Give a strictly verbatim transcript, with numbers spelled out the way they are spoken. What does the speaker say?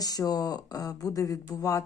Що буде відбуватися.